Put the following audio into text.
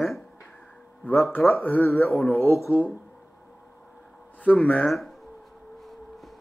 Ve kra'hu ve onu oku. Thümme.